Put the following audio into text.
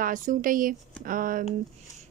Suit है ये।